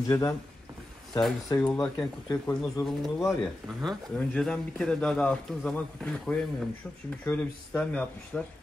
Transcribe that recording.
Önceden servise yollarken kutuya koyma zorunluluğu var ya. Önceden bir kere daha dağıttığın zaman kutuyu koyamıyormuşsun. Şimdi şöyle bir sistem yapmışlar.